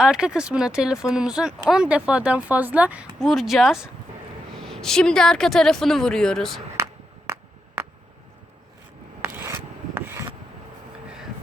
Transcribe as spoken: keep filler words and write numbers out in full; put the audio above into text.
Arka kısmına telefonumuzun on defadan fazla vuracağız. Şimdi arka tarafını vuruyoruz.